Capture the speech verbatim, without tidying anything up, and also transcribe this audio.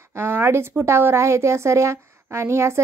अडीच फुटावर आहेत या सऱ्या आणि ह्या.